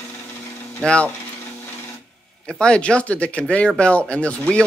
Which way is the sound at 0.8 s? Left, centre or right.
Centre.